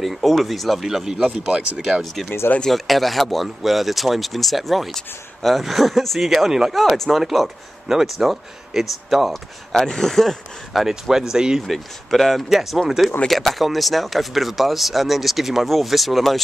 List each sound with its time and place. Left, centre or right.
0.0 s speech: centre
1.3 s speech: centre
1.9 s speech: centre
11.6 s speech: centre